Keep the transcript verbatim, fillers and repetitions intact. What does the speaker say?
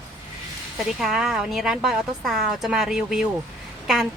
สวัสดีค่ะ วันนี้ร้านบอยออโต้ซาวจะมารีวิว การ